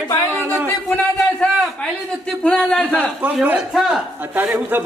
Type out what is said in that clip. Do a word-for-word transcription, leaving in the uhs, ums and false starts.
પાયલી દૂધથી પુના જાય છે, પાયલી દૂધથી પુના જાય છે. એવું જ છે. અત્યારે હું છે.